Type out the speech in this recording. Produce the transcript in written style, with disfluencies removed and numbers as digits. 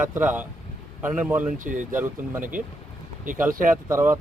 యాత్ర 12 మూల నుంచి జరుగుతుంది మనకి. ఈ కలశయాత్ర తర్వాత.